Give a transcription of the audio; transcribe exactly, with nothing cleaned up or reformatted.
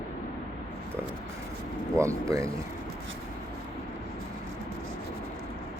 Так, One Penny.